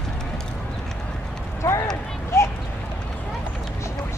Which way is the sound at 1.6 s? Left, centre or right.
Left.